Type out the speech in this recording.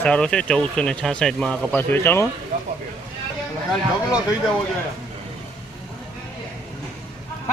સારો છે. 1466માં આ કપાસ વેચાણો. ઢગલો થઈ જવો જોઈએ.